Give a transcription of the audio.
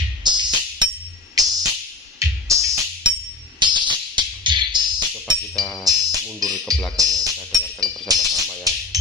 Coba kita mundur ke belakang ya, kita dengarkan bersama-sama ya.